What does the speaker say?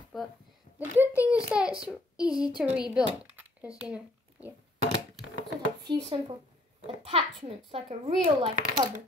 But the good thing is that it's easy to rebuild, because, you know, yeah. Just a few simple attachments, like a real life cupboard.